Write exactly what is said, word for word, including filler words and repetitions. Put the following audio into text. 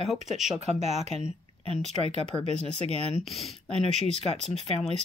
I hope that she'll come back and, and strike up her business again. I know she's got some family